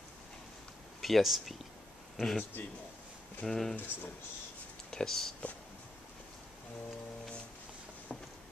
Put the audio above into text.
PSP。 PSP もテスト出るし。テスト。